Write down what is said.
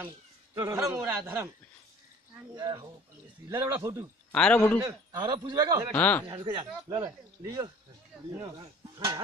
धर्म हो रहा है धर्म। ले बड़ा फोटो। आ रहा फोटो। आ रहा पूछ का। हाँ। ले ले लियो।